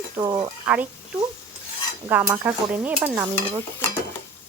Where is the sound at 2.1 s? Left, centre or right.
Centre.